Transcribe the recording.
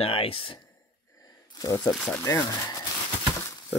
Nice. So it's upside down. So